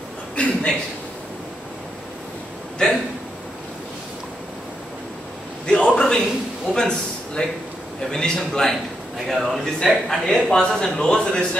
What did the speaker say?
Next. Then the outer wing opens like a Venetian blind, like I already said, and air passes and lowers the resistance.